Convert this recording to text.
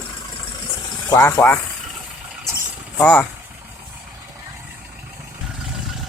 ขวาขวา พอ